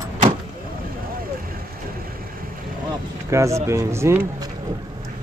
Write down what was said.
Газ, бензин.